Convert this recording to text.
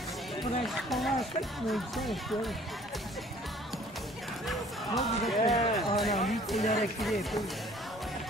Faudrait que je commence avec mon son, je crois. Moi, vous êtes... Ah non, lui, il faut le reculer un peu.